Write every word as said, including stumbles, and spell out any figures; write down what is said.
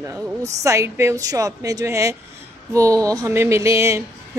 उस साइड पे उस शॉप में जो है वो हमें मिले हैं।